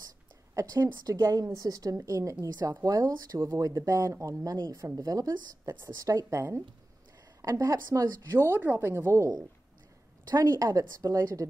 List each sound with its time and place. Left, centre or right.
0.6 s speech: right
7.4 s speech: right
8.4 s speech: right
10.4 s speech: right